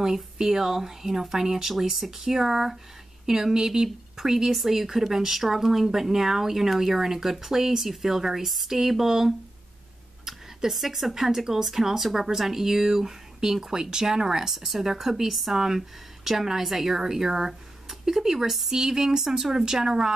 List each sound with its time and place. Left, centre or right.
0.0 s speech: centre